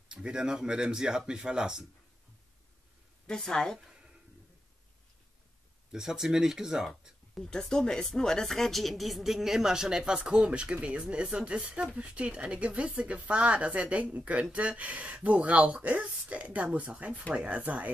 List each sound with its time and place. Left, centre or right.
0.1 s speech: centre
3.3 s speech: centre
5.9 s speech: centre
7.4 s speech: centre; by 17.9 s right